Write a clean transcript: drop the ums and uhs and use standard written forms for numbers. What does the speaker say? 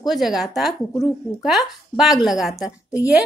को जगाता, कुकरू कू का बाग लगाता। तो ये।